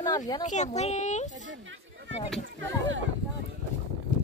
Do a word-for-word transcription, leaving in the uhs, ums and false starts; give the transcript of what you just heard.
बना लिया ना।